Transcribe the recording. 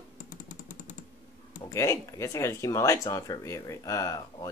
Okay, I guess I gotta keep my lights on for all.